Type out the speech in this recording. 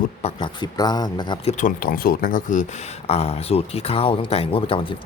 ปักหลัก10ล่างนะครับเทียบชน2สูตรนั่นก็คือ สูตรที่เข้าตั้งแต่งวดประจำวันที่